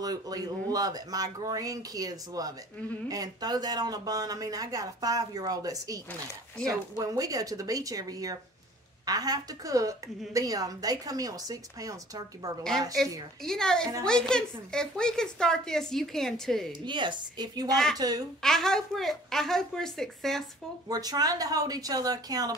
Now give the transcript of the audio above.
Love it. My grandkids love it. And throw that on a bun. I mean, I got a 5-year-old that's eating that. Yeah. So when we go to the beach every year, I have to cook them. They come in with 6 pounds of turkey burger last year. You know, if we can start this, you can too. Yes, if you want to. I hope we're successful. We're trying to hold each other accountable.